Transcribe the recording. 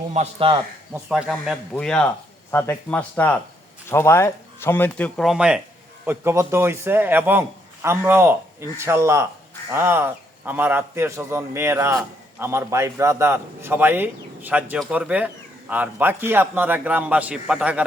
Master Mostak Ahmed Bhuiyan, Sadek master সবাই সমিতিক্রমে ঐক্যবদ্ধ হয়েছে এবং আমরাও ইনশাল্লাহ আমার আত্মীয় স্বজন, মেয়েরা, আমার ভাই ব্রাদার সবাই সাহায্য করবে। আর বাকি আপনারা গ্রামবাসী পাঠাগার।